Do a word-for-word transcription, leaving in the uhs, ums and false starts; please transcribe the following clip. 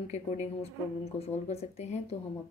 के अकॉर्डिंग हम उस प्रॉब्लम को सॉल्व कर सकते हैं। तो हम।